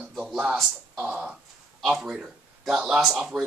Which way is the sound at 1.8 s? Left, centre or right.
Centre.